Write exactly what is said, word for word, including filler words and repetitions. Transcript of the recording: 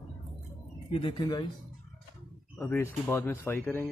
ये देखें गाइस, अभी इसकी बाद में सफाई करेंगे।